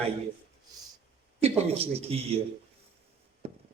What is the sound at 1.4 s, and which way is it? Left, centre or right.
Speech, right.